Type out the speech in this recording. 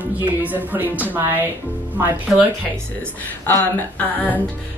Use and put into my pillowcases. And